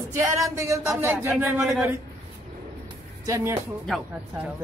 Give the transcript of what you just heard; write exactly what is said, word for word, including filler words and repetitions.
Chair আনতে গেলে তো আমরা একজন মনে করি। চেয়ার নিয়ে আসো, যাও। আচ্ছা।